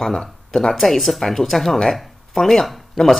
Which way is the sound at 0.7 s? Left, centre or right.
Centre.